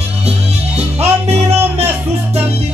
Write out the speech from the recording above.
A mí no me asustan.